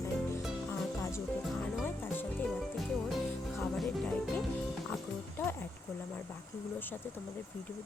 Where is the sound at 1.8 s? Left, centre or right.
Centre.